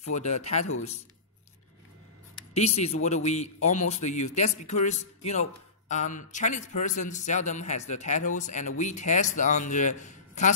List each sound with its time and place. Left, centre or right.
0.4 s speech: centre
2.5 s speech: centre